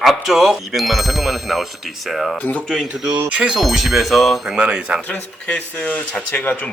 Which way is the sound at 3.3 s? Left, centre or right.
Centre.